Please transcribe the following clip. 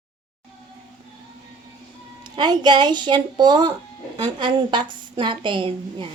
Hi guys, yan po ang unbox natin. Yan.